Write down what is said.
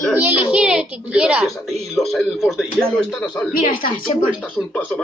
Y elegir el que quiera. Gracias a ti, los elfos de hielo están a salvo. Mira, está, se pone. Estás un paso más.